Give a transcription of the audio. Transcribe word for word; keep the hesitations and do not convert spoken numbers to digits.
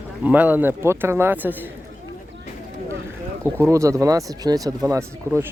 Мелене по тринадцять, кукурудза дванадцять, пшениця дванадцять. Коротше,